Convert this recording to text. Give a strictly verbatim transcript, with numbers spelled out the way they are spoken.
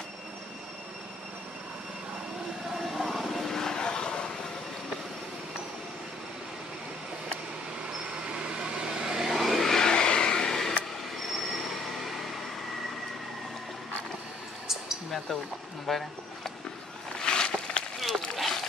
មានទៅនឹងបែរណា។